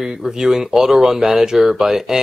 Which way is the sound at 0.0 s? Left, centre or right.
Centre.